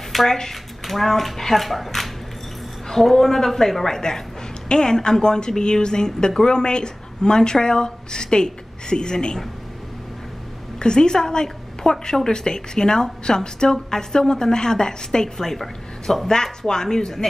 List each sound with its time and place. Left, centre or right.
0.3 s a woman's voice: centre
4.6 s a woman's voice: left
10.8 s a woman's voice: left; by 16.2 s centre
16.6 s a woman's voice: left